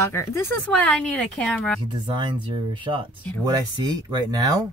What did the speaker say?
This is why I need a camera. He designs your shots. What I see right now.